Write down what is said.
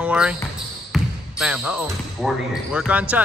Worry. Bam. Uh-oh. 48. Work on touch.